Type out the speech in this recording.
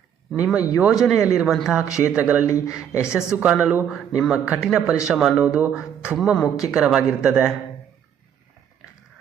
ನಿಮ್ಮ ಯೋಜನೆಯಲ್ಲಿರುವಂತಹ ಕ್ಷೇತ್ರಗಳಲ್ಲಿ ಯಶಸ್ಸು ಕಾಣಲು ನಿಮ್ಮ ಕಠಿಣ ಪರಿಶ್ರಮ ಅನ್ನೋದು ತುಂಬ ಮುಖ್ಯಕರವಾಗಿರ್ತದೆ.